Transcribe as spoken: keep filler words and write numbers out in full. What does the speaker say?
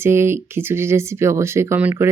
এই খিচুড়ির রেসিপি অবশ্যই কমেন্ট করে।